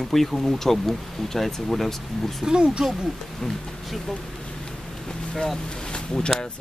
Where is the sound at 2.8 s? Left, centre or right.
Centre.